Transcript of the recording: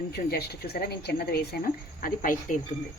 కొంచెం జస్ట్ చూసారా, నేను చిన్నది వేసాను, అది పైకి తేలుతుంది.